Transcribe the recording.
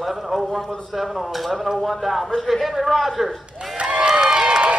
1101 with a 7 on 1101 down. Mr. Henry Rogers.